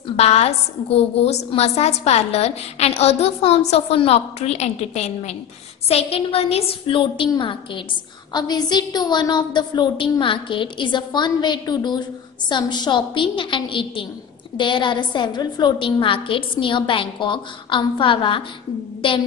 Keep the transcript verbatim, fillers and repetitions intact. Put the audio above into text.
Bars, go-go's, massage parlor and other forms of a nocturnal entertainment. Second one is floating markets. A visit to one of the floating market is a fun way to do some shopping and eating. There are several floating markets near Bangkok, Amphawa,